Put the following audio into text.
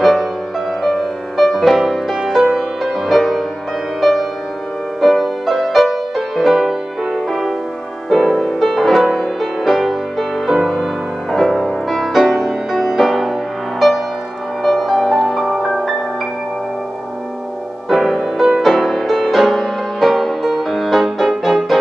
(no speech)